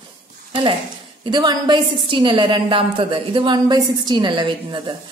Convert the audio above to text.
അല്ലെ? ഇത് 1/16 അല്ല രണ്ടാമത്തത്, ഇത് 1/16 അല്ല വരുന്നത്.